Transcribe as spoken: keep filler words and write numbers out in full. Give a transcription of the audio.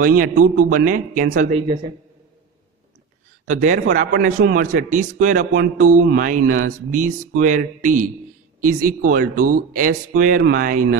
અહીંયા two two બંને cancel થઈ જશે. તો ધેરફોર આપણને શું મળશે? T square upon two minus b square t is equal to a square minus.